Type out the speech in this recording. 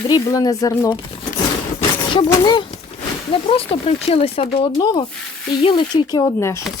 Дріблене зерно. Щоб вони не просто привчилися до одного і їли тільки одне щось.